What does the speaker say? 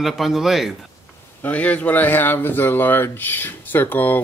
Up on the lathe. Now here's what I have is a large circle.